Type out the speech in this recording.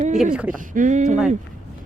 이게 뮤지컬이다. 정말.